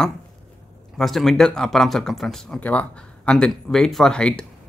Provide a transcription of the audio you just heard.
First mid upper arm circumference, ஓகேவா? And then weight for height.